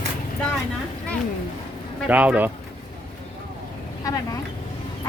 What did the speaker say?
ได้นะ ดาวเหรอ เอาแบบไหน?